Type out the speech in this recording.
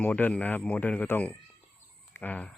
โมเดิร์นนะครับ โมเดิร์นก็ต้อง